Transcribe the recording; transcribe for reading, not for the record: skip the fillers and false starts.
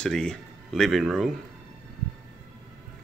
To the living room.